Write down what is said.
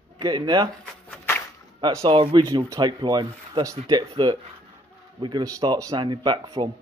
Getting there. That's our original tape line. That's the depth that we're going to start sanding back from.